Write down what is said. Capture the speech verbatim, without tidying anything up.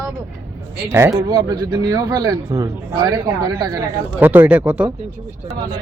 হ্যাঁ। বলবো, আপনি যদি নিয়েও ফেলেন, হুম। বাইরে কোম্পানি টাকা রিটার্ন। কত এটা, কত? তিনশো বিশ টাকা।